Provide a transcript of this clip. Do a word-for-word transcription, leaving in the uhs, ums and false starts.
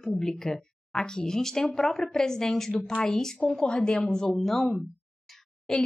Pública aqui. A gente tem o próprio presidente do país, concordemos ou não, ele